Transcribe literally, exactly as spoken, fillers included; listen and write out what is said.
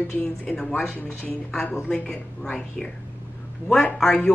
Jeans in the washing machine. I will link it right here. What are your